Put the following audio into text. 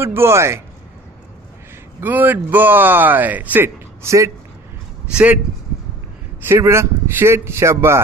Good boy. Good boy. Sit, sit, sit, sit बेटा, sit, शाबाश।